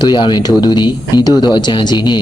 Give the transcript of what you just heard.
သို့ရာတွင် ထိုသူသည် မည်သို့သောအကြံအစည်နှင့်